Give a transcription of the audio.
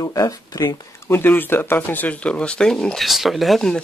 F prime، ونديرو جداء الطرفين جداء الوسطين، نتحصلوا على هذا.